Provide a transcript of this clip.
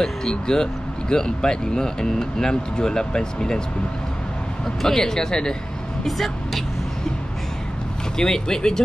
3, 3, 4, 5, 6, 7, 8, 9, 10. Okay. Okay, sekarang saya ada. It's okay. Okay, wait, wait, wait.